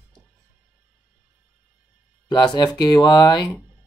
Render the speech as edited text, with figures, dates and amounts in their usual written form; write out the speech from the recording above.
Plus FKY.